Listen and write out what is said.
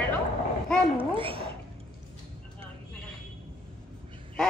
Hello.